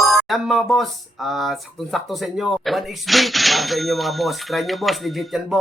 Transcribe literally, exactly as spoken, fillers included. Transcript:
Yan mga boss, ah, saktong-sakto sa inyo. one X B para sa inyo mga boss. Try nyo boss, legit yan boss.